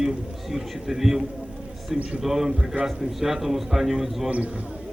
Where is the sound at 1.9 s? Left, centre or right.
Right.